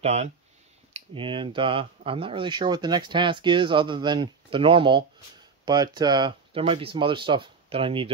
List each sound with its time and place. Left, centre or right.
0.0 s speech: right